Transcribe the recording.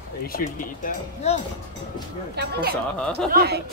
Are you sure you can eat that? Yeah. Không sợ hả?